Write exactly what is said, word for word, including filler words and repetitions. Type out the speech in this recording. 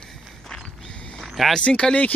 Ersin kale iki.